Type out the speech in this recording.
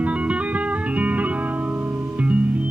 (no speech)